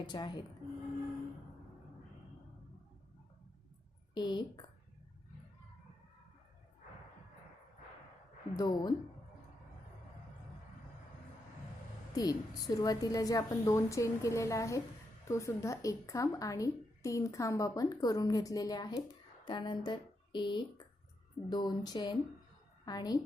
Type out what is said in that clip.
आहेत. 1, 2, 3. सुरुवातीला जे आपण 2 चेन केलेला आहेत तो सुद्धा एक खांब आणि 3 खांब आपण करून घेतलेले आहेत. त्यानंतर 1, 2 चेन आणि